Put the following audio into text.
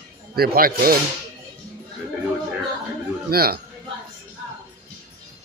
They probably could. They do it there. They do it. Yeah.